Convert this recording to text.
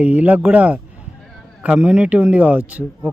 వీళ్ళకి కూడా కమ్యూనిటీ ఉంది కావచ్చు.